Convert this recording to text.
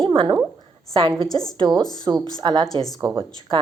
మనం sandwiches, toast, soups అలా చేసుకోవచ్చు.